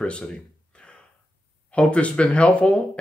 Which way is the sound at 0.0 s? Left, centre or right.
Left.